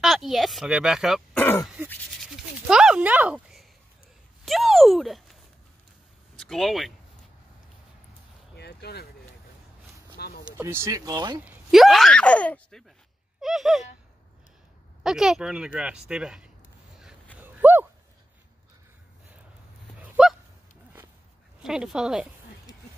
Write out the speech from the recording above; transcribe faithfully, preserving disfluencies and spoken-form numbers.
Uh, yes. Okay, back up. Oh, no! Dude! It's glowing. Yeah, don't ever do that, girl. Mama would. Can you see it glowing? Yeah! Oh, stay back. Okay. It's burning the grass. Stay back. Woo! Woo! Trying to follow it.